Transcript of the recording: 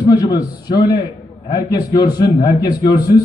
Yarışmacımız şöyle herkes görsün, herkes görsün.